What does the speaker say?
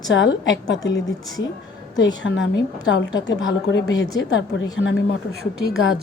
চাল এক পাতিলে দিচ্ছি। তো এখানে আমি চাউলটাকে ভালো করে ভেজে তারপর এখানে আমি মটরশুঁটি, গাজর।